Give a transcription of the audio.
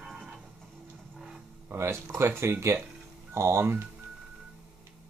Alright, let's quickly get on.